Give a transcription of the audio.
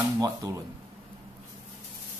Muat turun.